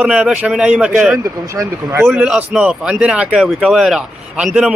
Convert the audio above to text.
يا باشا من اي مكان. إيش عندكم؟ إيش عندكم؟ كل الأصناف عندنا، عكاوي، كوارع، عندنا.